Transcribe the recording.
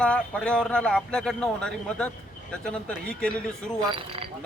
पर्यावरणाला आपल्याकडनं होणारी मदत, त्याच्यानंतर ही केलेली सुरुवात.